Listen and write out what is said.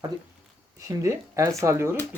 Hadi şimdi el sallıyoruz.